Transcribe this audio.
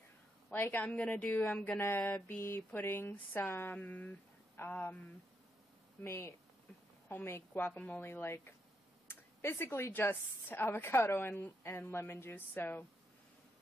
Like I'm gonna be putting some homemade guacamole, like basically just avocado and lemon juice, so.